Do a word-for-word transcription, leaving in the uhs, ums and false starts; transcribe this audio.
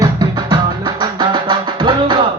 நாலு கொண்டாட்டம். சொல்லுங்க.